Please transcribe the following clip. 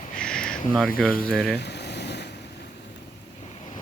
Şunlar gözleri.